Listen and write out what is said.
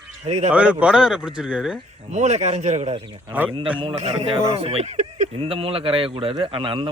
அவரு கொடை வேற பிடிச்சிருக்காரு. மூளை கரைஞ்சிடக்கூடாதுங்க. ஆனால் இந்த மூளை கரைஞ்சாதான் சுவை. இந்த மூளை கரையக்கூடாது. ஆனால் அந்த